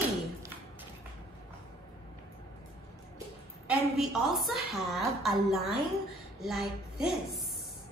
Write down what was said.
And we also have a line like this.